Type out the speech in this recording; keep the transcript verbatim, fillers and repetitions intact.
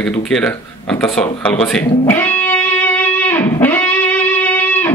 Que tú quieras, hasta sol, algo así.